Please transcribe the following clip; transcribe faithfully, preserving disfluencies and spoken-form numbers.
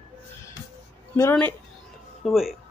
Middle name? Wait.